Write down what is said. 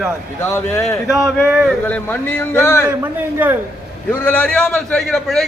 பிதாவே, பிதாவே, இவர்களை மன்னியுங்கள். எங்களை மன்னியுங்கள். இவர்கள் அறியாமல் செய்கிற பிழை.